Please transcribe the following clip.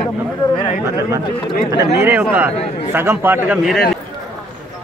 అంటే మీరే ఒక సగం పార్ట్గా మీరే.